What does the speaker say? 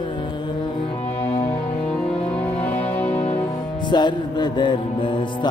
Sarvadharma.